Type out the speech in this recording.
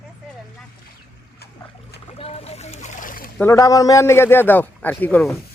তাহলে ওটা আমার মেয়ের নিকে দিয়ে দাও, আর কি করবো।